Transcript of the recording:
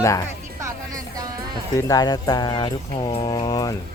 น่ะ 50 บาทเท่านั้นจ้า มาซื้อได้นะจ๊ะทุกคน